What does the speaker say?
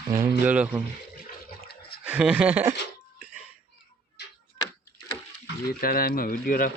એમ જો લખું. એ તારા એમાં વિડીયો રાખ.